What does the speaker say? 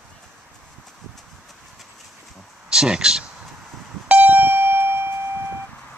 6.